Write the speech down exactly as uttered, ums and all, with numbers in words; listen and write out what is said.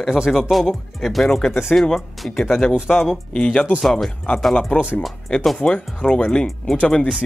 Eso ha sido todo. Espero que te sirva y que te haya gustado. Y ya tú sabes, hasta la próxima. Esto fue Robelín. Muchas bendiciones.